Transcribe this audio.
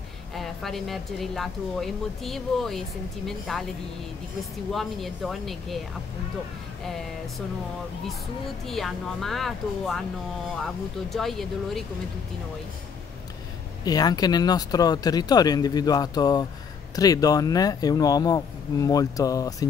Far emergere il lato emotivo e sentimentale di questi uomini e donne che appunto sono vissuti, hanno amato, hanno avuto gioie e dolori come tutti noi. E anche nel nostro territorio ho individuato tre donne e un uomo molto significativi.